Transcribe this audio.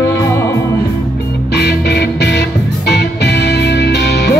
(no speech)